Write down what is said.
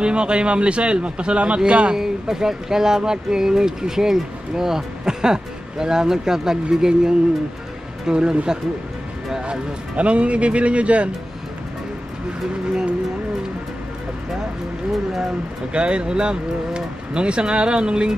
Sabi mo kay Ma'am Lisel, magpasalamat ka. Eh, salamat kay Ma'am Giselle. No. Salamat sa pagbigay niyong tulong sa ano. Anong ibibili niyo dyan? Bibili ng ano, pagkain, ulam. Pagkain, ulam. Oo. Nung isang araw, nung linggo.